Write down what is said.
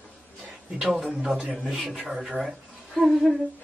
You told them about the admission charge, right?